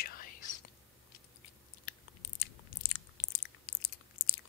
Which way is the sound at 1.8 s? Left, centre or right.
Left.